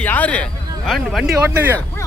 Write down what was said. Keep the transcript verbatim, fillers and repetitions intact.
யாரு வண்டி- வண்டி ஓட்டுனது யார்?